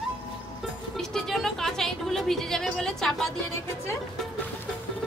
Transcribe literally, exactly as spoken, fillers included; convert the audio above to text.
বৃষ্টির জন্য কাঁচা ইটগুলো ভিজে যাবে বলে চাপা দিয়ে রেখেছে।